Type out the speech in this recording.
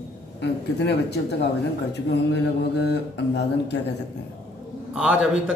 कितने बच्चे अब तक आवेदन कर चुके होंगे लगभग, अंदाजन क्या कह सकते हैं? आज अभी तक।